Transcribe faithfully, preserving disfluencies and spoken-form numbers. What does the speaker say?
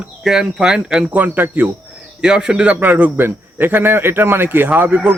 Can find and contact you, এই অপশনটিতে আপনারা ঢুকবেন। এখানে এটা মানে কি, how people.